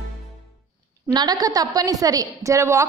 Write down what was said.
నడక తప్పనిసరి. జర.